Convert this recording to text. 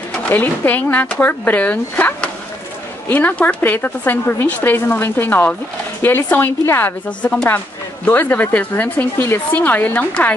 Ele tem na cor branca e na cor preta, tá saindo por R$ 23,99. E eles são empilháveis. Então, se você comprar dois gaveteiros, por exemplo, você empilha assim, ó, e ele não cai.